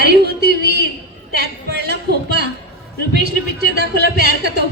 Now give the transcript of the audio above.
होती वीर, त्यात पडला खोपा. रुपेशने पिक्चर दाखवला प्यार का.